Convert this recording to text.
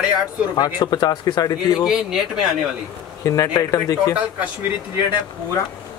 850 रुपए। 850 की साड़ी थी वो। ये नेट में आने वाली। ये नेट आइटम देखिए, टोटल कश्मीरी थ्रेड है पूरा।